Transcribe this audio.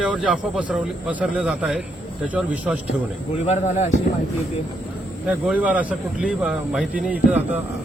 जे अफवा पसरले जात आहेत त्याच्यावर विश्वास ठेवू नये. गोळीबार झाला अशी माहिती येते. नाही, गोळीबार असं कुठलीही माहिती नाही इथं आता.